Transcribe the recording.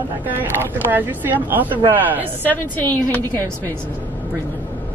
Like I ain't authorized. You see, I'm authorized. It's 17 handicap spaces, Breland.